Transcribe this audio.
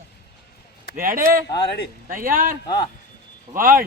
Ready? હા, ready. તૈયાર? હા. વન.